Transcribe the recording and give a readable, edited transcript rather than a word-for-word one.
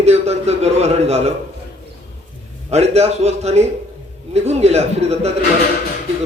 देवतांचं गर्वहरण झालं आणि त्या स्वस्थानी निघून गेल्या. श्री दत्तात्रय महाराजांची स्तुती.